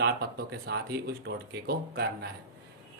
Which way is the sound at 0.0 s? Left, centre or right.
Right.